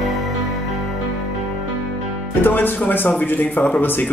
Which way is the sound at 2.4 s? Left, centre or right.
Left.